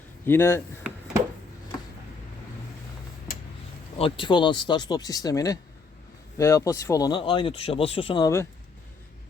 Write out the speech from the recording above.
Yine aktif olan start stop sistemini veya pasif olanı aynı tuşa basıyorsun abi.